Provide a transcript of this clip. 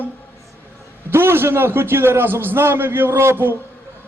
Дуже нас хотіли разом з нами в Європу.